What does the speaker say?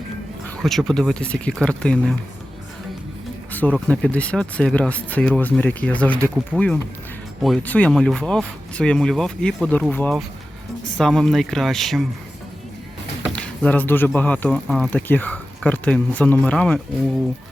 Хочу подивитись, які картини. 40 на 50, це якраз цей розмір, який я завжди купую. Ой, цю я малював і подарував самим найкращим. Зараз дуже багато таких картин за номерами у.